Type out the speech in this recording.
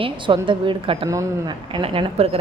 சொந்த வீடு கட்டணும்னு நினப்பு இருக்கிற.